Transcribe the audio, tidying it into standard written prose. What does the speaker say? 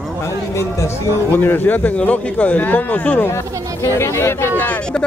Alimentación. Universidad Tecnológica del Cono Sur. Ingeniería Ambiental.